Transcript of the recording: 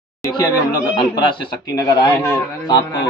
देखिए अभी हम लोग अनपरा से शक्तिनगर आए हैं सांप को।